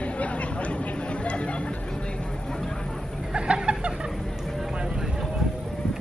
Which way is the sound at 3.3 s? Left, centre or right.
Right.